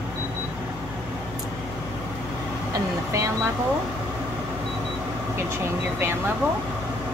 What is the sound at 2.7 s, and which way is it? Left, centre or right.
Speech, right.